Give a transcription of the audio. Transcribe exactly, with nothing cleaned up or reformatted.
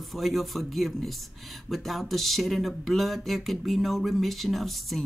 For your forgiveness. Without the shedding of blood, there could be no remission of sin.